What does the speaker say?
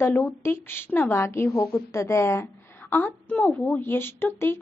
ತೀಕ್ಷ್ಣವಾಗಿ ಹೋಗುತ್ತದೆ. ಆತ್ಮವು ಎಷ್ಟು.